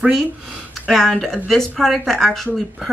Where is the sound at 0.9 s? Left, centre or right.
Centre.